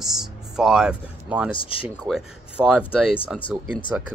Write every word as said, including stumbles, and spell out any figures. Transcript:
Five minus cinque. Five days until Inter.